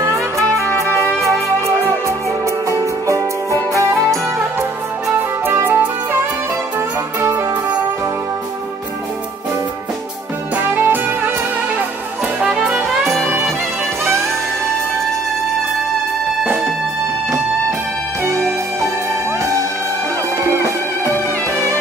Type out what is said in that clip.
(no speech)